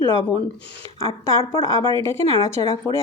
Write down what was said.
লবণ। আর তারপর আবার এটাকে নাড়াচাড়া করে।